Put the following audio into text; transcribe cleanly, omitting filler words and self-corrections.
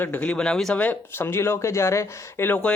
ઢગલી બનાવીશ. હવે સમજી લો કે જ્યારે એ લોકોએ